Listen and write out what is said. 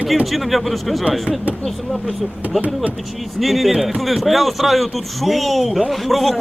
Яким чином я перешкоджаю? Ви прийшли тут просто-напросто лавирувати чиїсь Ні, інтереси. хвилиночку, я устраю тут шоу, Да, ви провокую.